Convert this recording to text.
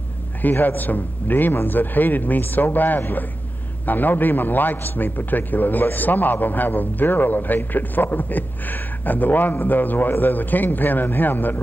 He had some demons that hated me so badly. Now, no demon likes me particularly, but some of them have a virulent hatred for me. And there's a kingpin in him that